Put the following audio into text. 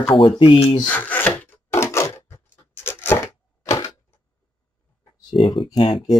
With these, see if we can't get